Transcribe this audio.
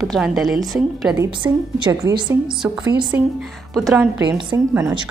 पुत्रान दलील सिंह, प्रदीप सिंह, जगवीर सिंह, सुखवीर सिंह, पुत्रान प्रेम सिंह, मनोज।